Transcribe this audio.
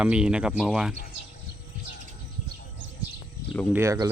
มีนะครับเมื่อวาน ลุงเดียก็